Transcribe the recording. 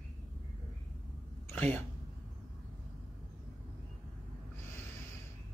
Rien.